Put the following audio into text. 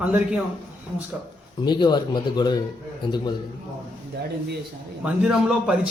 అందరికీ నమస్కారం. మీకు వారికి మధ్య గొడవ ఎందుకు మొదలైంది? మందిరంలో.